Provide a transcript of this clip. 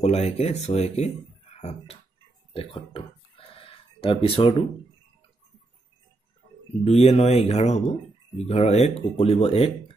কলা একে 6 একে 7, 73। তাৰ পিছৰটো 2 9 11 হ'ব, 11 1 উকলিব 1।